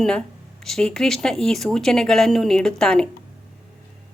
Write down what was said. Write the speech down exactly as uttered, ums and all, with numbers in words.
ಶ್ರೀಕೃಷ್ಣ ಈ ಸೂಚನೆಗಳನ್ನು ನೀಡುತ್ತಾನೆ.